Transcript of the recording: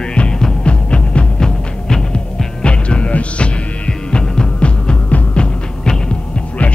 What did I see?